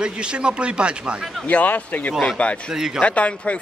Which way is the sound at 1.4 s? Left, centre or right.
Left.